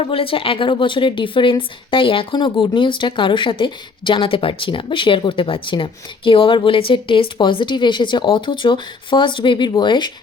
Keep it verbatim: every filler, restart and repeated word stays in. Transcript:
বলেছে এগারো বছরের ডিফারেন্স, তাই এখনও গুড নিউজটা কারোর সাথে জানাতে পারছি না বা শেয়ার করতে পারছি না। কেউ আবার বলেছে টেস্ট পজিটিভ এসেছে, অথচ ফার্স্ট বেবির বয়স।